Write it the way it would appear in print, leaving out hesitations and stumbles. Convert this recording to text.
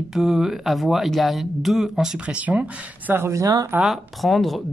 Il a 2 en suppression. Ça revient à prendre.